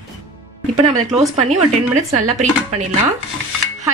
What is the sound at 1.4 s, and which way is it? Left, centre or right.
Speech, centre.